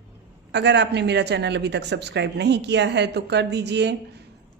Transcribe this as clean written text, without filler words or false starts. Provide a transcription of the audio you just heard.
अगर आपने मेरा चैनल अभी तक सब्सक्राइब नहीं किया है तो कर दीजिए।